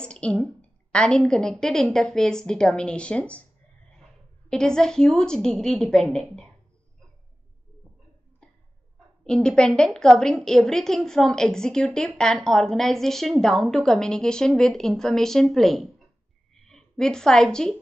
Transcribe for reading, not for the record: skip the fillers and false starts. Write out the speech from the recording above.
In and in connected interface determinations, it is a huge degree dependent. Independent, covering everything from executive and organization down to communication with information plane. With 5G,